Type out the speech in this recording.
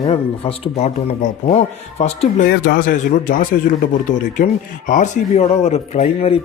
அதில் first part ஒன்று பார்ப்போம். First player Josh Hazlewood. Josh ஹேசல்வுட்டை பொறுத்த வரைக்கும் ஆர்சிபியோட ஒரு பிரைமரி